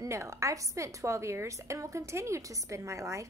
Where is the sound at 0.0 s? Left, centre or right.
Right.